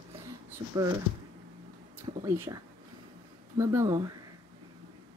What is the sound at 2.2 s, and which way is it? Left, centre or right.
Speech, centre.